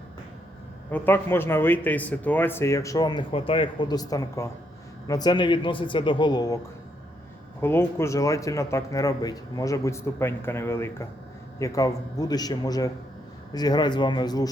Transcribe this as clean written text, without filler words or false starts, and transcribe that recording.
Отак можна вийти із ситуації, якщо вам не вистачає ходу станка. Но це не відноситься до головок. Головку желательно так не робити. Може бути ступенька невелика, яка в будущем може зіграти з вами злу.